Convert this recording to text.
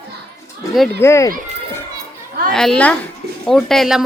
Good good. ಎಲ್ಲ ಊಟ ಎಲ್ಲ.